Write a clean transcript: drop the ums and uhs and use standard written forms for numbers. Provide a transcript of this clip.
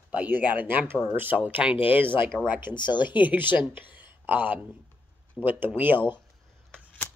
But you got an emperor, so it kind of is like a reconciliation with the wheel.